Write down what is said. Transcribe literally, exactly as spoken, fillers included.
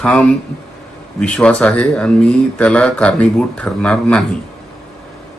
ठाम विश्वास आहे आणि मी त्याला कारणीभूत ठरणार नाही.